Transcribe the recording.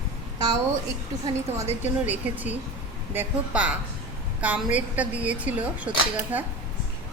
তাও একটুখানি তোমাদের জন্য রেখেছি। দেখো পা কামড়ে একটা দিয়েছিল, সত্যি কথা।